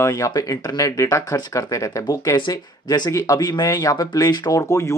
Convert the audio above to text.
यहाँ पे internet data खर्च करते रहते हैं। वो कैसे, जैसे कि अभी मैं यहाँ पे प्ले स्टोर को